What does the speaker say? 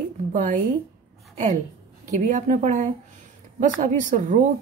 by L, ये भी आपने पढ़ा है। बस अब इस रो।